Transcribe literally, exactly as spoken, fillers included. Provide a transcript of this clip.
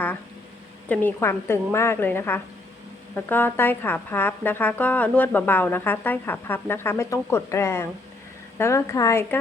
จะมีความตึงมากเลยนะคะ แล้วก็ใต้ขาพับนะคะ ก็นวดเบาๆนะคะ ใต้ขาพับนะคะ ไม่ต้องกดแรง แล้วก็คลายกล้าม